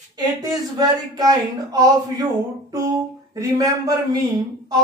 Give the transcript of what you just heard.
It is very kind of you to remember me.